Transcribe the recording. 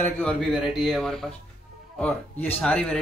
तरह की और भी वैरायटी है हमारे पास। और ये सारी वैरायटी।